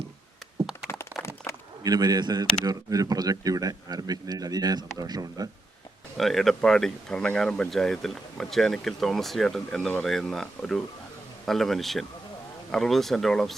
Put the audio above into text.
ഇങ്ങനെ മരിയസദനത്തിന്റെ ഒരു പ്രൊജക്റ്റ് ഇവിടെ ആരംഭിക്കുന്നതിൽ അതിയായ സന്തോഷമുണ്ട്. എടപ്പാടി ഭരണങ്ങാനം പഞ്ചായത്തിൽ മച്ചാനിക്കൽ തോമസ് ചേട്ടൻ എന്ന് പറയുന്ന ഒരു നല്ല മനുഷ്യൻ 60 സെൻറ്റോളം.